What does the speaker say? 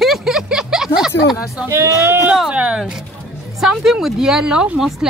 Not so. No. Something with yellow, mostly.